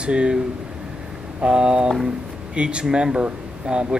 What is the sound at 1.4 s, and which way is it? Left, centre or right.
Speech, right.